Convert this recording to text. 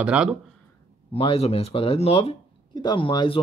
Quadrado, mais ou menos quadrado de 9, que dá mais ou